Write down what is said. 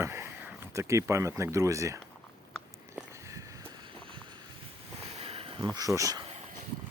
Такий пам'ятник, друзі. Ну що ж.